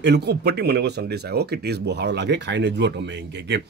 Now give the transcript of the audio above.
એ લોકો ઉપરથી મને એવો સંદેશ આવ્યો કે ટેસ્ટ બહુ સારો લાગે, ખાઈને જુઓ તમે એમ કે.